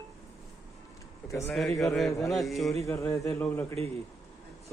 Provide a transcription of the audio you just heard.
तो तस्करी कर रहे थे ना, चोरी कर रहे थे लोग लकड़ी की।